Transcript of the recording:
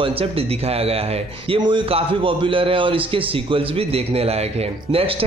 Concept दिखाया गया है। ये मूवी काफी पॉपुलर है और इसके सीक्वल्स भी देखने लायक है। नेक्स्ट।